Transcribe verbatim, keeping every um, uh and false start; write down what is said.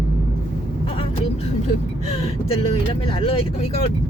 เอาเอาลืมลืมลืมจะเลยแล้วไม่ล่ะเลยตรงนี้ก็